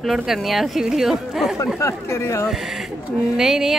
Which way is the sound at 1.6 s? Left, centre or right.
Left.